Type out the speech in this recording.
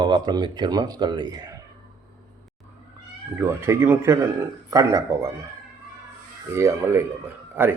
હવે આપણે મિક્સરમાં કરી લઈએ. જો, થઈ ગયું મિક્સર, કાઢી નાખો આમાં. એ આમાં લઈ લો, બસ આ રીતે.